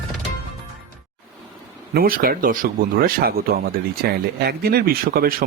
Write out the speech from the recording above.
নমস্কার দর্শক বন্ধুরা, স্বাগত আমাদের এই চ্যানেলে। একদিনের বিশ্বকাপের সময়।